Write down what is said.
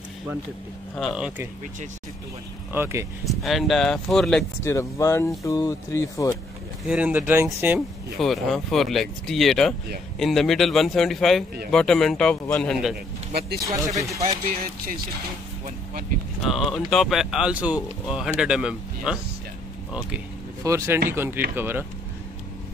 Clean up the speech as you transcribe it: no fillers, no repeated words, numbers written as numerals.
150. Okay. We changed it to 1. Okay. And 4 legs stirrup. 1, 2, 3, 4. Here in the drawing same? Yeah, 4, huh? 4 legs. T8, huh? Yeah. In the middle 175, Yeah. Bottom and top 100. But this 175 we change it to 150. On top also 100 mm. Yes. Huh? Yeah. Okay. 4 centi concrete cover. Huh?